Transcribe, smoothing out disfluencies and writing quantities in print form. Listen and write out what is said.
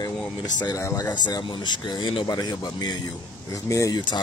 They want me to say that. Like I say, I'm on the script. Ain't nobody here but me and you. It's me and you talking.